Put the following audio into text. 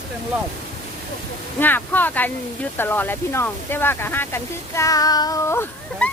And love. งาบข้อกันอยู่ตลอดแหละพี่น้อง แต่ว่าก็ฮักกันคือเก่า